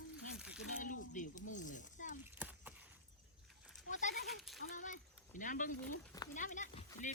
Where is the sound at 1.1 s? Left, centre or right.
Left.